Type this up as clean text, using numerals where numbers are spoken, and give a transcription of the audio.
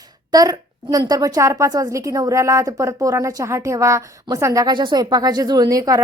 तर नंतर मग 4-5 वाजले की नवऱ्याला, तर परत पोरांना चहा ठेवा, मग संध्याकाळच्या स्वयंपाकाची जुळणी करा.